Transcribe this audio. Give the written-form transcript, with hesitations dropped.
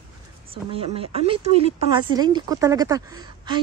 So maya maya, ah, may toilet pa nga sila. Hindi ko talaga ay.